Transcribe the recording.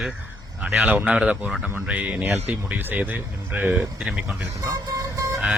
அடையாள உண்ணாவிரத போராட்டம் ஒன்றை நிகழ்த்தி முடிவு செய்து இன்று திரும்பிக் கொண்டிருக்கின்றோம்.